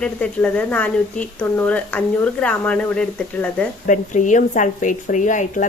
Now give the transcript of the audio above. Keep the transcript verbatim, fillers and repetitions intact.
എടുത്തിട്ടുള്ളത് നാനൂറ്റി തൊണ്ണൂറ് അഞ്ഞൂറ് ഗ്രാമാണ് ഇവിടെ എടുത്തിട്ടുള്ളത്. ബെൻ ഫ്രീയും സൾഫേറ്റ് ഫ്രീയും ആയിട്ടുള്ള.